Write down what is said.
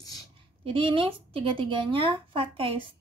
Jadi ini tiga-tiganya facies.